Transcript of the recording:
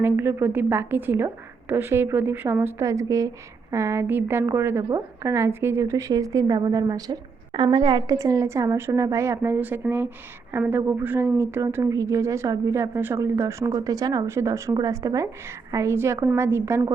অনেকগুলো প্রদীপ বাকি ছিল, তো সেই প্রদীপ সমস্ত আজকে দীপদান করে দেবো, কারণ আজকে যেহেতু শেষ দিন দামোদর মাসের। আমাদের আরেকটা চ্যানেল আছে আমার সোনা ভাই, আপনারা সেখানে আমাদের গোপুসোনার নিত্য নতুন ভিডিও যায়, শর্ট ভিডিও, আপনারা সকলে দর্শন করতে চান অবশ্যই দর্শন করে আসতে পারেন। আর এই যে এখন মা দীপদান।